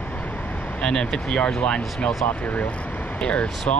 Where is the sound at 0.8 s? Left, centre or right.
Centre.